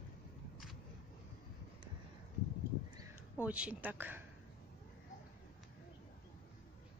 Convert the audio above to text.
Очень так.